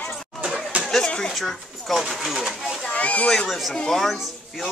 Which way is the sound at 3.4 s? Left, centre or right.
Centre.